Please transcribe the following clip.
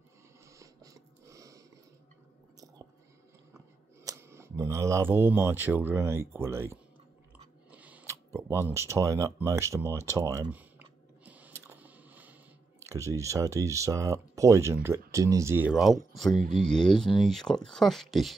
And I love all my children equally. But one's tying up most of my time because he's had his poison dripped in his ear out through the years and he's got trust issues.